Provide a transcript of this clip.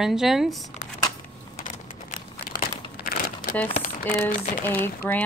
Ringens. This is a